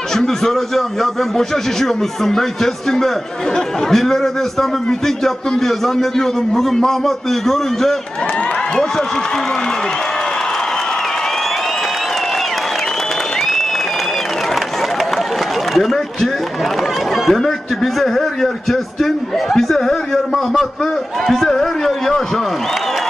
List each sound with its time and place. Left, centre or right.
0.1 s a man's voice: centre
15.7 s a sound: centre
17.1 s a man's voice: centre